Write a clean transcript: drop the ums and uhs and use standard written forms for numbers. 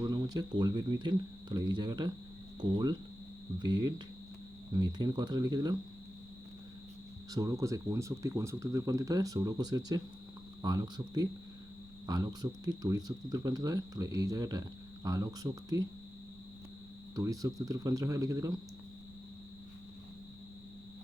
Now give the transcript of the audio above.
নাম হচ্ছে কোল bed methane. তাহলে এই জায়গাটা কোল বেড মিথেন কথাটা লিখে দিলাম। সৌরকোষে কোন শক্তি কোন শক্তিতে রূপান্তরিত হয়? সৌরকোষে হচ্ছে আলোক শক্তি, আলোক শক্তি তড়িৎ শক্তিতে রূপান্তরিত হয়। তাহলে এই জায়গাটা আলোক শক্তি তড়িৎ শক্তিতে রূপান্তরিত হয় লিখে দিলাম।